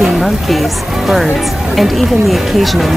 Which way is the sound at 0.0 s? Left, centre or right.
Centre.